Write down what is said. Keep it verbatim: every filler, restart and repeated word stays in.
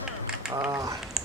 Ah.